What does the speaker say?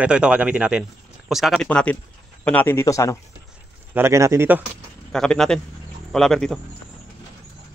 Ito gagamitin natin. Tapos kakabit po natin dito sa ano. Lalagay natin dito. Kakabit natin. Coilover dito.